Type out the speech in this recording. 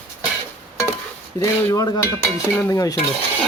ഇതേ ഒരുപാട് കാലത്തെ പരിശീലനം എന്തെങ്കിലും ആവശ്യമുണ്ടോ?